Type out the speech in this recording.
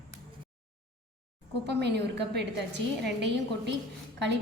குப்பைமேனி ஒரு கப் எடுத்தாச்சு. ரெண்டையும் கொட்டி கழுவி.